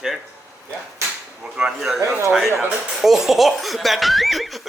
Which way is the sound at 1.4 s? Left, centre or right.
Centre.